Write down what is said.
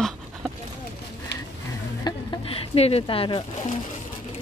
Dia udah taruh.